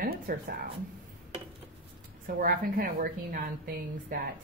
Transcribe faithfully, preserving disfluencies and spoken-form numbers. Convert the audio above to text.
Minutes or so. So we're often kind of working on things that